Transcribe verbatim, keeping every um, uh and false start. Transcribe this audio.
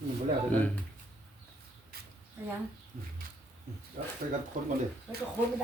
นี่บ่แล้วเลย อืม ยัง ไปกันคนก่อนดิ แล้วก็คนไม่ได้